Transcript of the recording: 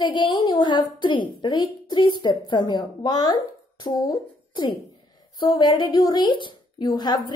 Again you have 3. Reach 3 steps from here. 1, 2, 3. So where did you reach? You have